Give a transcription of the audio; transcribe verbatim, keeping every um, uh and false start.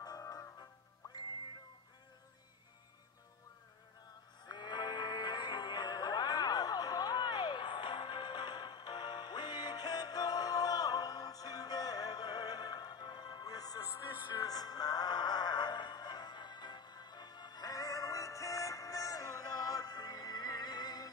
When you don't believe a word I'm saying. Wow. Beautiful voice. We can't go on together with suspicious minds. And we can't build our dreams.